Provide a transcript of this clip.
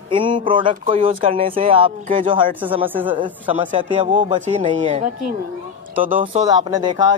इन product को use करने से आपके जो हार्ट से समस्या थी अब वो बची नहीं है। बची नहीं है। तो दोस्तों आपने देखा।